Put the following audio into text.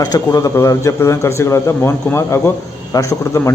ರಾಷ್ಟ್ರಕೂಟದ ರಾಜ್ಯ ಪ್ರಧಾನ ಕಾರ್ಯದರ್ಶಿಗಳಾದ ಮೋಹನ್ ಕುಮಾರ್ ಹಾಗೂ ರಾಷ್ಟ್ರಕೂಟದ.